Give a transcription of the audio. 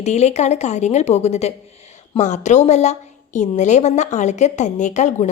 രീതിയിലേക്കാണ് കാര്യങ്ങൾ പോകുന്നത്. മാത്രവുമല്ല, ഇന്നലെ വന്ന ആൾക്ക് തന്നേക്കാൾ ഗുണം.